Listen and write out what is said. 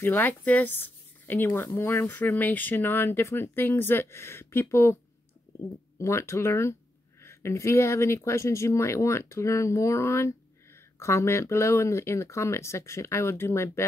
If you like this and you want more information on different things that people want to learn, and if you have any questions you might want to learn more on, comment below in the comment section. I will do my best.